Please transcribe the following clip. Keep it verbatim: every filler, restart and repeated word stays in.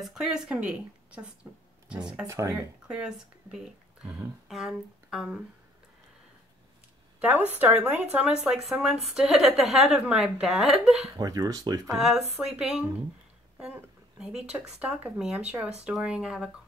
As clear as can be, just just Mm, as clear, clear as can be. Mm-hmm. And um, that was startling. It's almost like someone stood at the head of my bed while you were sleeping. While I was sleeping, Mm-hmm. and maybe took stock of me. I'm sure I was snoring. I have a